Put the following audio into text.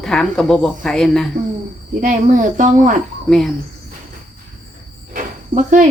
ถามก็บ่บอกไผนะ สิได้มือต้องวด แม่น บ่เคย